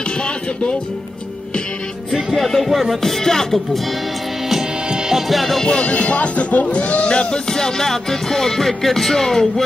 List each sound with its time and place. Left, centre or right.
2.3 s music: centre
2.9 s speech: centre
4.8 s music: centre
5.1 s music: centre
5.8 s speech: left; by 9.7 s centre